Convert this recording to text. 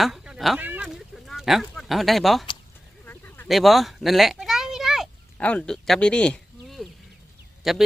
เอา เอา เอา ได้บ่ ได้บ่ นั่นแหละ ไม่ได้ ไม่ได้ เอา จับดีๆ จับ